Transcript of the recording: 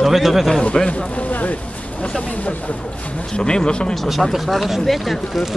עובד, עובד, עובד. שומעים? לא שומעים? בטח.